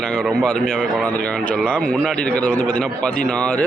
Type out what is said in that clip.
ரொம்ப அருமையாகவே கொண்டாந்துருக்காங்கன்னு சொல்லலாம். முன்னாடி இருக்கிறது வந்து பார்த்தீங்கன்னா 16.